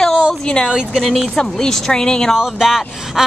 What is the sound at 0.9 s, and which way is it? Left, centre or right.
Speech, centre.